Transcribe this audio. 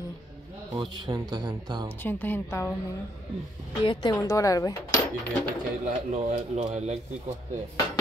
80 centavos. 80 centavos, miren. Y este $1, ¿ves? Y fíjate que hay los eléctricos de...